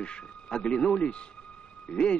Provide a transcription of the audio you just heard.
Оглянулись, весь.